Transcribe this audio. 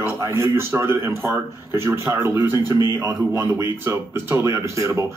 I know you started it in part because you were tired of losing to me on who won the week, so it's totally understandable.